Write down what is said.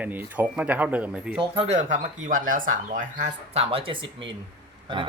ค่นี้โช้คน่าจะเท่าเดิมไหมพี่ โช้คเท่าเดิมครับ เมื่อกี้วัดแล้ว 305 370 มิลตอนนั้น